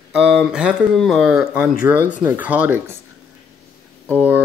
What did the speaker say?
Half of them are on drugs, narcotics, or